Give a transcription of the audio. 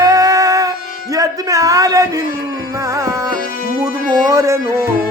ಎದ್ಮ್ಯಾಲೆ ನಿನ್ನ ಮುದ್ಮೋರೆ.